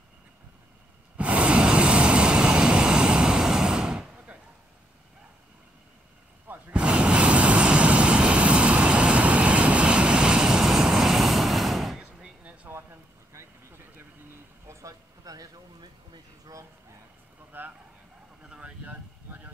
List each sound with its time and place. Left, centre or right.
1.1 s vehicle: centre
6.7 s vehicle: centre
12.0 s a sound: centre
13.3 s a sound: right
14.7 s vehicle: right
17.5 s vehicle: right
18.4 s vehicle: centre